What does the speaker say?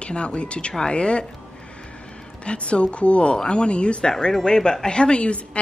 Cannot wait to try it. That's so cool. I want to use that right away, but I haven't used